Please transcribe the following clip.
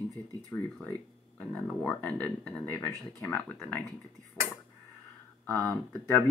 1953 plate, and then the war ended, and then they eventually came out with the 1954. The